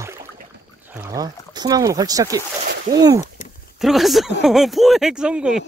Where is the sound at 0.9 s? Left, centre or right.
Centre.